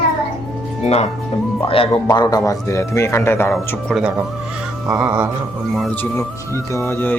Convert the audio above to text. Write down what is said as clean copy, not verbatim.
না, 12টা বাজতে যায়, তুমি এখানটায় দাঁড়াও, চুপ করে দাঁড়াও। আর মার জন্য কি দেওয়া যায়?